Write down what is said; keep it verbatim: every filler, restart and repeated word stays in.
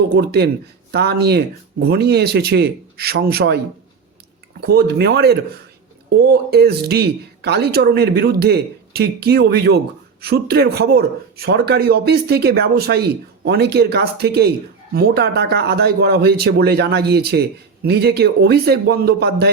করতেন তা নিয়ে ঘনিয়ে এসেছে সংশয়। খোদ মেয়রের ওএসডি কালীচরণের বিরুদ্ধে ঠিক কী অভিযোগ? সূত্রের খবর, সরকারি অফিস থেকে ব্যবসায়ী অনেকের কাছ থেকেই মোটা টাকা আদায় করা হয়েছে বলে জানা গিয়েছে। নিজেকে অভিষেক বন্দ্যোপাধ্যায়।